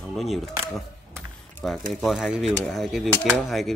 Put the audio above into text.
Không nói nhiều được. Và cái coi hai cái rìu này, hai cái rìu kéo, hai cái.